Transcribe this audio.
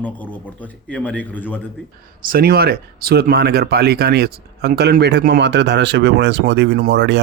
કરવો પડતો છે. એ મારી એક રજૂઆત હતી. શનિવારે સુરત મહાનગરપાલિકાની સંકલન બેઠકમાં માત્ર ધારાસભ્ય પૂર્ણેશ મોદી, વિનુ મોરડિયા.